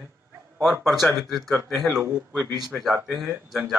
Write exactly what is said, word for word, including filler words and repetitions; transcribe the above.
और पर्चा वितरित करते हैं, लोगों के बीच में जाते हैं, जन।